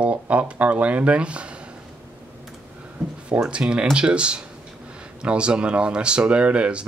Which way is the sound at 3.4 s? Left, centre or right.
Centre.